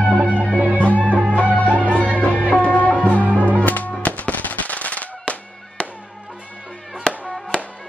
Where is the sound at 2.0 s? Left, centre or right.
Left.